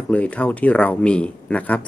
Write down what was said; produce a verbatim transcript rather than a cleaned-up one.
เลยเท่าที่เรามีนะครับ